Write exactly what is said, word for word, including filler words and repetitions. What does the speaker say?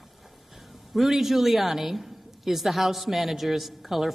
Rudy Giuliani is the House manager's color.